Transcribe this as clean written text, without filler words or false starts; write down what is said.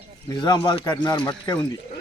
నిజామాబాద్, కరీంనగర్ మట్టుకే ఉంది.